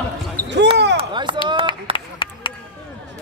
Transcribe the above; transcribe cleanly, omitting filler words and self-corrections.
좋아! 나이스!